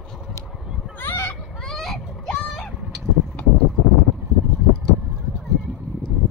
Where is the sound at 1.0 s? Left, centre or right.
Left.